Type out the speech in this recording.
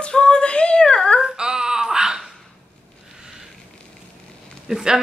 It's pulling the hair. Ah. I'm